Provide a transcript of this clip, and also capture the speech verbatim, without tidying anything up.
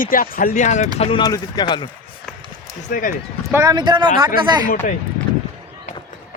त्या खाली आलो, खालून आलो, तितक्या खालून. दिसतंय का ते? बघा मित्रांनो, घाट कसा आहे. आश्रम किती मोठं आहे.